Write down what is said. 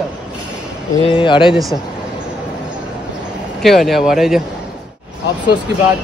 ए हराइदिएछ, के गर्ने अब, हराइदियो। अफसोस की बात।